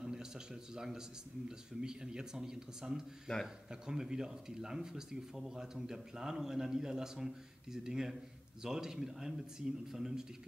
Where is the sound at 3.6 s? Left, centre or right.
Centre.